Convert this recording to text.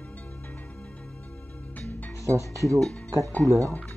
C'est un stylo 4 couleurs.